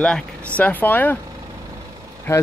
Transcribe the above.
Black Sapphire. Has